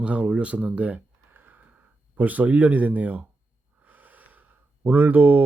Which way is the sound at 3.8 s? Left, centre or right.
Right.